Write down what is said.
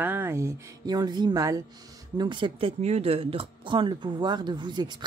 Et on le vit mal. Donc c'est peut-être mieux de reprendre le pouvoir, de vous exprimer.